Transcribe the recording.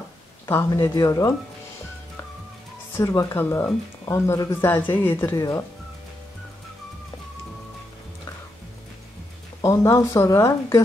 Tahmin ediyorum. Sür bakalım. Onları güzelce yediriyor. Ondan sonra göz